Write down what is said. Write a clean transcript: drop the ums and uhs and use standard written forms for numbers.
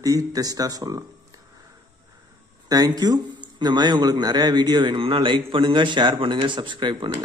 டெஸ்ட்டாக சொல்லலாம். Thank you. இந்த மாதிரி உங்களுக்கு நிறையா வீடியோ வேணும்னா லைக் பண்ணுங்கள், ஷேர் பண்ணுங்கள், சப்ஸ்கிரைப் பண்ணுங்கள்.